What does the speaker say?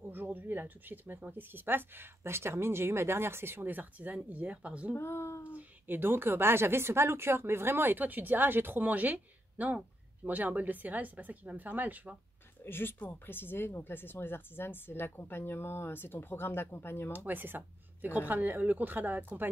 Aujourd'hui, là, tout de suite, maintenant, qu'est-ce qui se passe? Bah, je termine, j'ai eu ma dernière session des artisanes hier par Zoom. Et donc, bah, j'avais ce mal au cœur. Mais vraiment, et toi, tu te dis, ah, j'ai trop mangé. Non, j'ai mangé un bol de céréales, c'est pas ça qui va me faire mal, tu vois. Juste pour préciser, donc la session des artisanes, c'est l'accompagnement, c'est ton programme d'accompagnement. Ouais, c'est ça. C'est le contrat d'accompagnement.